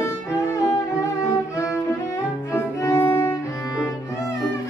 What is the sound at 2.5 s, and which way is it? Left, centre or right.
Music, left.